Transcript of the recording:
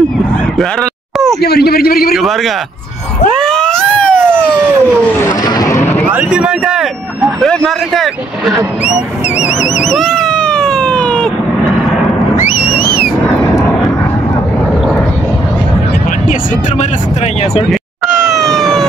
வேற இங்க பாருங்க. அல்டிமேட் ஏய் மிரட்டு. வண்டியை சுத்துற மாதிரி சுத்துறாங்க. சொல்லு.